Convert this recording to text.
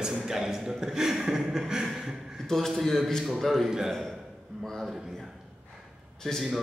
Es un cáliz, ¿no? Y todo esto lleno de pisco, claro. Y Claro. Madre mía. Sí, no.